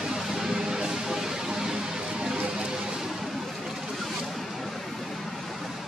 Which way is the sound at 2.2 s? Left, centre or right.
Right.